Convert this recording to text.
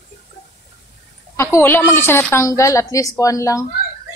Ako wala man gyud siya natanggal, at least kuan lang.